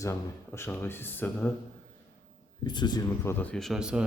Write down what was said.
Zəmi aşağı hissədə 320 kvadrat yaşayış sahəsi.